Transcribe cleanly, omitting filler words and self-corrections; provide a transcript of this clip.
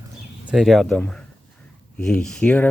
Це рядом гейхера.